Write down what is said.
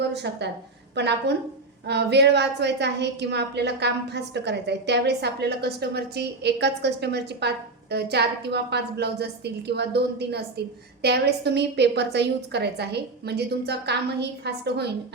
करू शकतात. पण आपण वेळ वाचवायचा आहे किंवा आपल्याला काम फास्ट करायचं आहे, त्यावेळेस आपल्याला कस्टमरची, एकाच कस्टमरची 4 किंवा 5 ब्लाऊज असतील किंवा 2-3 असतील, त्यावेळेस तुम्ही पेपरचा यूज करायचा आहे, म्हणजे तुमचं कामही फास्ट होईल.